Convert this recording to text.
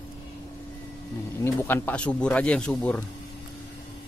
Nih, ini bukan Pak Subur aja yang subur.